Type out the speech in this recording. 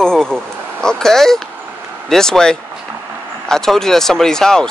Okay. This way. I told you that's somebody's house.